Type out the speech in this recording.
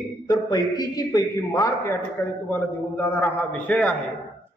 तर पैकीची पैकी मार्क या ठिकाणी तुम्हाला देऊन जाणारा हा विषय आहे.